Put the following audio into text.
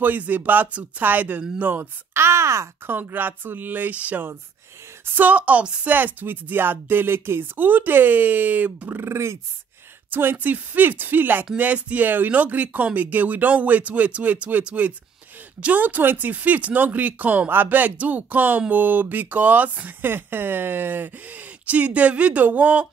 Is about to tie the knot. Ah, congratulations. So obsessed with the Adelekes. Who dey breathe? 25th feel like next year. We no gree come again. We don't wait, wait, wait, wait, wait. June 25th no gree come. Abeg do come oh, because Chief Davido wan.